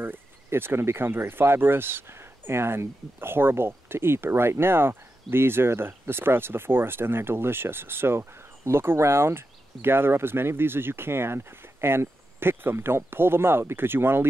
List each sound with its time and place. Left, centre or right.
0.0 s speech: right